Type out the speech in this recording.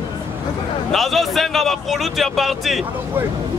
Nazosenga bakulutu ya parti.